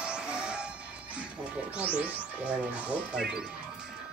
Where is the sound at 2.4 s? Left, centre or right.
Right.